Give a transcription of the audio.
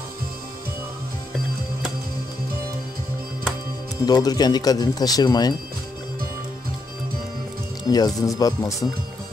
Doldururken dikkat edin, taşırmayın. Yazdığınız batmasın.